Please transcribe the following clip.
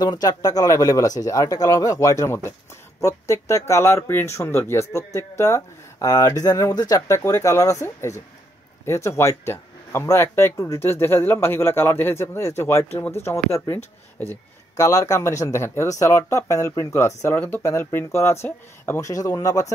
চারটা colour available আছে। যে আরেকটা কালার হবে হোয়াইটের মধ্যে। প্রত্যেকটা কালার প্রিন্ট সুন্দর বিয়াস, প্রত্যেকটা ডিজাইনের মধ্যে চারটা করে কালার আছে। এই যে এই হচ্ছে হোয়াইটটা, আমরা একটা একটু ডিটেলস দেখা দিলাম, বাকিগুলো কালার দেখা দিচ্ছি আপনাদের। এই হচ্ছে হোয়াইটের মধ্যে চমৎকার প্রিন্ট। এই যে কালার কম্বিনেশন দেখেন, এটা হচ্ছে সালোয়ারটা প্যানেল প্রিন্ট করা আছে, সালোয়ার কিন্তু প্যানেল প্রিন্ট করা আছে এবং সেই সাথে ওড়না পাচ্ছেন।